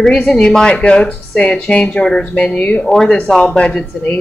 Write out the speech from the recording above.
The reason you might go to, say, a change orders menu or this all budgets and